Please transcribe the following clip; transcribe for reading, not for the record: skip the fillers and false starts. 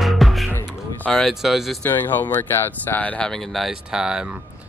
I was just doing homework outside, having a nice time.